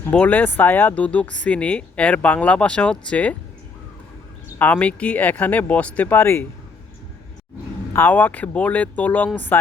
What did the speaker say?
Boleh saya duduk sini এর বাংলা ভাষা হচ্ছে আমি কি এখানে বসতে পারি? Awak boleh tolong.